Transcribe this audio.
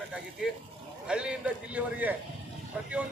ಆಗೈತಿ. ಹಳ್ಳಿಯಿಂದ ಜಿಲ್ಲೆವರೆಗೆ ಪ್ರತಿಯೊಂದು.